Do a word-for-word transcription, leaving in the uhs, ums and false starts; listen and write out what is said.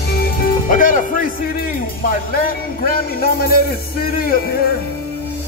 I got a free C D, my Latin Grammy nominated C D up here.